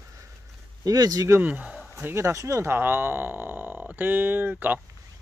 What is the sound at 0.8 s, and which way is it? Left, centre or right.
Speech, right.